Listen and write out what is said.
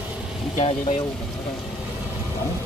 Kiểm tra dây beo.